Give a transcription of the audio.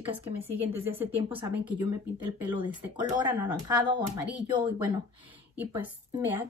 Chicas que me siguen desde hace tiempo saben que yo me pinté el pelo de este color, anaranjado o amarillo, y bueno, y pues me ha